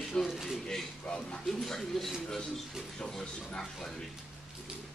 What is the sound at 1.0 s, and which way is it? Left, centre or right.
Speech, left.